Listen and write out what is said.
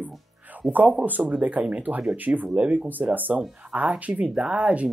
O cálculo sobre o decaimento radioativo leva em consideração a atividade